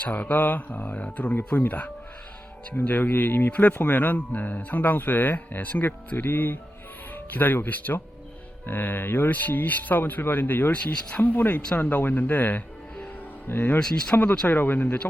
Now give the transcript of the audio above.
차가 들어오는 게 보입니다. 지금 이제 여기 이미 플랫폼에는 상당수의 승객들이 기다리고 계시죠. 10시 24분 출발인데 10시 23분에 입선한다고 했는데 10시 23분 도착이라고 했는데.